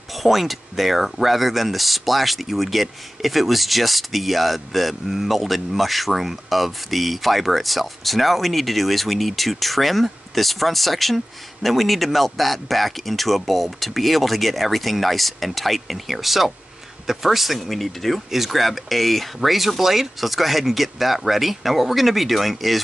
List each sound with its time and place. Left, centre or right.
0.1 s speech: centre